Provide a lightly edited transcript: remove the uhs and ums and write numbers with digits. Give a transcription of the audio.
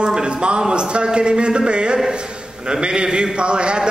and his mom was tucking him into bed. I know many of you probably had